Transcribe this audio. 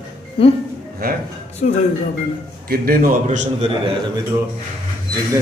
હે? શું થયું છે આપણને? કિડનીનું ઓપરેશન કરી રહ્યા છે મિત્રો. જિગ્નેશ.